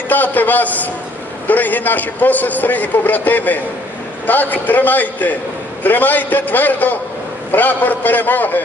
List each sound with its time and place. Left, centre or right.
0.1 s a man's voice: left